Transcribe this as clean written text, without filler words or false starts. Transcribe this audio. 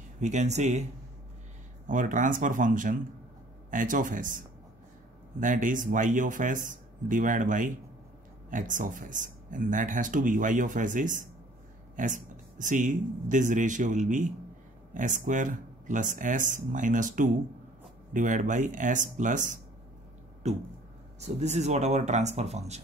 We can say our transfer function h of s, that is y of s divided by x of s, and that has to be y of s is s. See, this ratio will be s square plus s minus 2 divided by s plus 2. So this is what our transfer function.